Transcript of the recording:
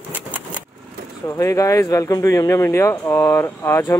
So hey guys, welcome to Yum Yum India. और आज हम